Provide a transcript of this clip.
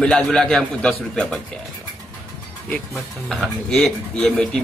मिला जुला के हमको 10 रुपया बच जाएगा। एक बर्तन हाँ, एक ये मिट्टी।